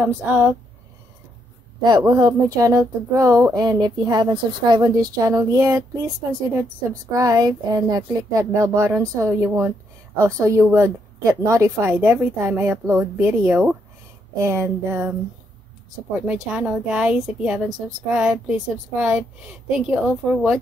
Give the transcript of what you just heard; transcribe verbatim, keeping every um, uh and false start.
Thumbs up. That will help my channel to grow. And if you haven't subscribed on this channel yet, please consider to subscribe and uh, click that bell button so you won't, also you will get notified every time I upload video. And um, support my channel, guys. If you haven't subscribed, please subscribe. Thank you all for watching.